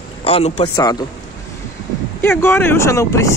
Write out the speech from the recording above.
Ano passado. E agora eu já não preciso.